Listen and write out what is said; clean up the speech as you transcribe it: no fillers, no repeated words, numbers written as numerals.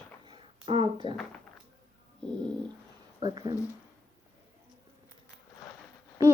6. Bakın.